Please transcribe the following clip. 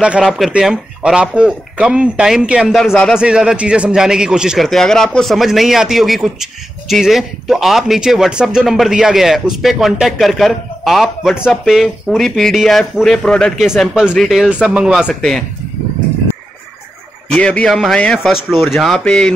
खराब करते हैं हम और आपको कम टाइम के अंदर ज़्यादा से ज़्यादा चीज़ें समझाने की कोशिश करते हैं। अगर आपको समझ नहीं आती होगी कुछ चीज़ें तो आप नीचे व्हाट्सअप जो नंबर दिया गया है उस पर कॉन्टैक्ट कर कर आप व्हाट्सअप पे पूरी पीडीएफ, पूरे प्रोडक्ट के सैंपल्स, डिटेल्स सब मंगवा सकते हैं। ये अभी हम आए हैं फर्स्ट फ्लोर, जहाँ पे।